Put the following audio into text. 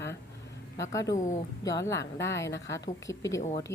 แล้วก็ดูย้อนหลังได้นะคะ ทุกคลิปวิดีโอที่